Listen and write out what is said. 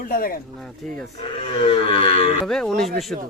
না, ঠিক আছে, তবে 19-20 শুধু।